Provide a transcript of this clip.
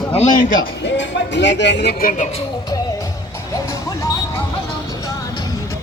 అలా ఇంకా లేకపోతే ఎండ చెప్తుంటాం.